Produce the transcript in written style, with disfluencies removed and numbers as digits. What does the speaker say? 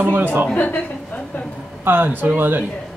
の良さ。あ、何それは何？